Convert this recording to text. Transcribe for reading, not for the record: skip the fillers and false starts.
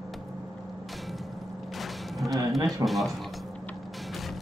Nice one, love.